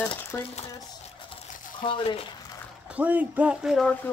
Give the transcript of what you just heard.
Framing this, calling it playing Batman Arkham.